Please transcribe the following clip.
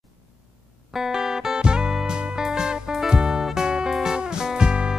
(no speech)